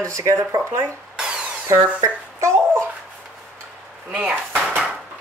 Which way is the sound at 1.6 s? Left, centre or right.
Right.